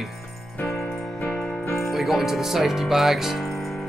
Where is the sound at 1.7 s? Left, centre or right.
Centre.